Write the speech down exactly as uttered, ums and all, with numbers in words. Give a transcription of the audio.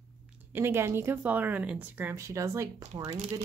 And again, you can follow her on Instagram. She does like pouring videos.